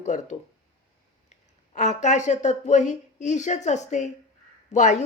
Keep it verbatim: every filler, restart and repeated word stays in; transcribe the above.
करतो. आकाशतत्वही ईशच असते. वायू.